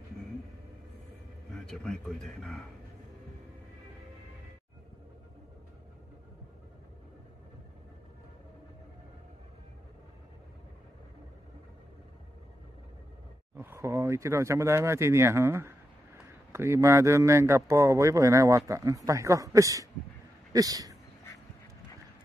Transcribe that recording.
น่าจะไม่คุยได้นะ โอ้โหอิจิโร่จำไม่ได้ไหมทีเนี่ยฮะ คุยมาเดินแน่งกับพ่อบ่อยๆนะวัดอ่ะไปก็よしよし。